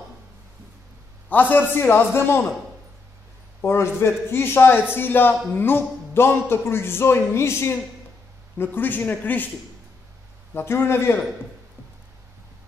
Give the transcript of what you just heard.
As errësira, as demonët. Por është vetë kisha e cila nuk don të kryqëzojë mishin në kryqin e Krishtit. Natyrën e vjetër.